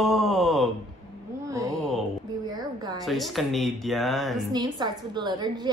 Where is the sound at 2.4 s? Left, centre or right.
Centre.